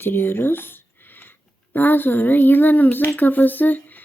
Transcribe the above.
Daha sonra yılanımızın kafası.